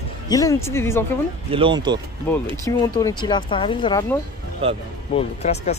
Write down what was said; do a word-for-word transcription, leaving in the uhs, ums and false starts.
Yili nechi dedingiz, aka, buni? Yili o'n to'rt. Bo'ldi. ikki ming o'n to'rtinchi yil avtomobil, родной? Родной. Bo'ldi. Краска.